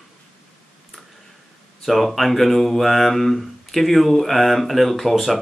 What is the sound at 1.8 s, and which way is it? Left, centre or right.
Speech, centre.